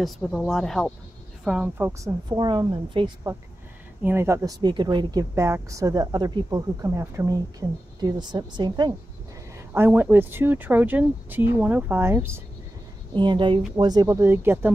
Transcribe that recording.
This with a lot of help from folks in the forum and Facebook, and I thought this would be a good way to give back so that other people who come after me can do the same thing. I went with two Trojan T105s, and I was able to get them.